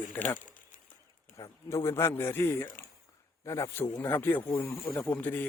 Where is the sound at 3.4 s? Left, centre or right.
Left.